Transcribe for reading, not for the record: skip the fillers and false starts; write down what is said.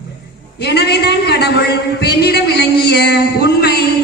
எனவேதான் கடவுள் பெண்ணிடம் விளங்கிய உண்மை,